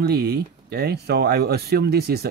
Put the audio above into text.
Okay, so I will assume this is the